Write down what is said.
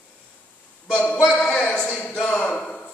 But what has he done?